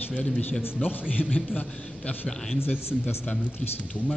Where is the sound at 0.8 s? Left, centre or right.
Left.